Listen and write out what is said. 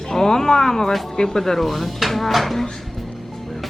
О, мама, у вас такий подарунок гарний.